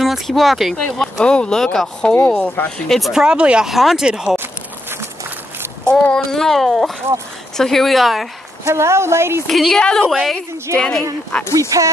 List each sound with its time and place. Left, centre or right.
0.0 s a woman's voice: centre
2.9 s speech: centre
6.1 s speech: centre
8.6 s a woman's voice: right
9.5 s a woman's voice: centre
11.7 s speech: right